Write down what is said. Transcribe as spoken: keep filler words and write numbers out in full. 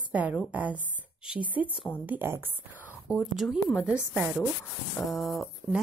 Sparrow as she sits on the eggs. और जो ही mother sparrow.